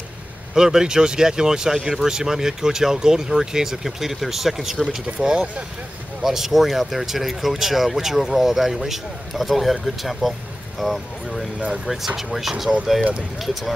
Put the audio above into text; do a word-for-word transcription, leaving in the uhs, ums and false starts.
Hello, everybody. Joe Zagacki alongside University of Miami head coach Al Golden. Hurricanes have completed their second scrimmage of the fall. A lot of scoring out there today, Coach. Uh, what's your overall evaluation? I thought we had a good tempo. Um, we were in uh, great situations all day. I think the kids learned.